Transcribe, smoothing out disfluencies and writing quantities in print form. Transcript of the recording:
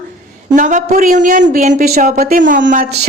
Nawabpur union BNP সভাপতি মোহাম্মদ।